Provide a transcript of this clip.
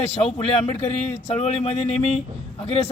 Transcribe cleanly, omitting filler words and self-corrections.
शाहू फुले आंबेडकरी चळवळीमध्ये नेहमी अग्रेसर.